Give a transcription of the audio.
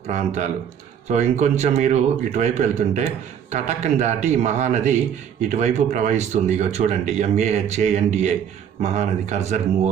ప్రాంతాలు. సో ఇంకొంచెం మీరు ఇటువైపు వెళ్తుంటే కటక్ని దాటి మహానది ఇటువైపు ప్రవహిస్తుంది. ఇక చూడండి, MAHANDI Mahanadi, cursor move.